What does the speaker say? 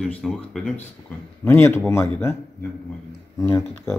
На выход пойдемте спокойно. Ну нету бумаги, да? Нет бумаги. Нет, отказываюсь.